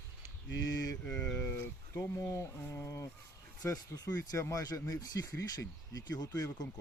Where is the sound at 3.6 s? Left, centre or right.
Left.